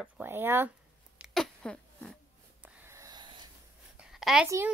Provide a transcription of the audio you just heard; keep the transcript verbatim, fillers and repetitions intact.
Player. As you